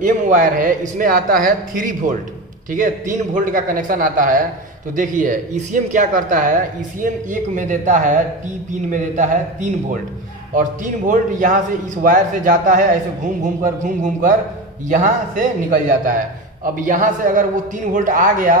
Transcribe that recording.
M wire है, इसमें आता है 3 वोल्ट, ठीक है, 3 वोल्ट का कनेक्शन आता है। तो देखिए ECM क्या करता है, ECM एक में देता है, टी पिन में देता है 3 वोल्ट, और 3 वोल्ट यहाँ से इस वायर से जाता है, ऐसे घूम घूम कर घूम घूम कर यहाँ से निकल जाता है। अब यहाँ से अगर वो 3 वोल्ट आ गया।